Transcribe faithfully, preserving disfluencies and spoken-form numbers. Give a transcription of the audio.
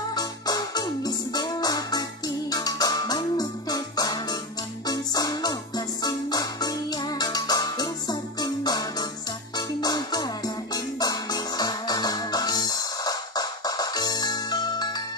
Dihinggis Belapati, manuk teh kalingan bungsu lokasi pria, keur satunggal bangsa di negara Indonesia.